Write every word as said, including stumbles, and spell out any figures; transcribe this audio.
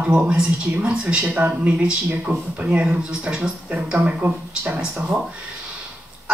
Mezi tím, což je ta největší jako úplně hrůzostrašnost, kterou tam jako čteme z toho.